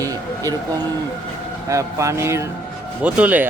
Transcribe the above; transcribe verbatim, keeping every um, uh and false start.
এরকম পানির বোতলে।